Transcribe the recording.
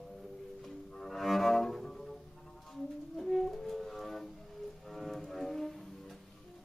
(no speech)